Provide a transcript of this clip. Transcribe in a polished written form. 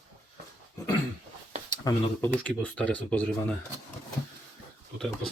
Mamy nowe poduszki, bo stare są pozrywane. Tutaj.